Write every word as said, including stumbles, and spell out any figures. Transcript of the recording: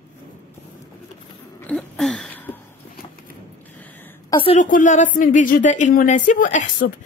أصل كل رسم بالجداء المناسب وأحسب.